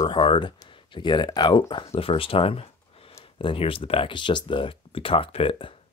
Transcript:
Hard to get it out the first time. And then here's the back. It's just the cockpit.